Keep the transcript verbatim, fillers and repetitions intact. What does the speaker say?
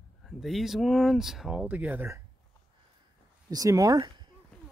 These ones all together. You see more?